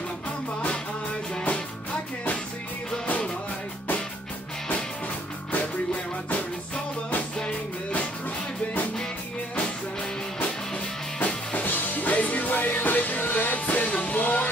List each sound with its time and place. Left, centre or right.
11.5 s music: left